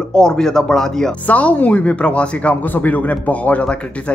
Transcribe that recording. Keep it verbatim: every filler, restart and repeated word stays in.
और भी ज्यादा बढ़ा दिया। साहो मूवी में प्रभास के काम को सभी लोगों ने बहुत ज्यादा क्रिटिसाइज।